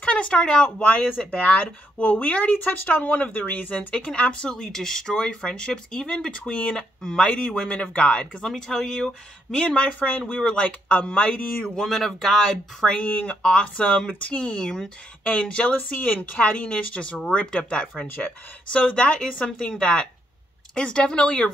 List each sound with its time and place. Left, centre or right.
0.0 s speech: left
1.3 s speech: left
4.1 s speech: left
4.6 s speech: centre
8.5 s speech: centre
9.6 s speech: centre
11.7 s speech: centre
12.9 s speech: left
13.4 s speech: centre
15.7 s speech: left